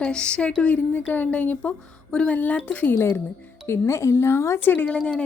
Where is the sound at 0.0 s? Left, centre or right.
Centre.